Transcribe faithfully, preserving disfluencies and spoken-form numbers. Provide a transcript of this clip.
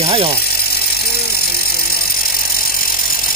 还有。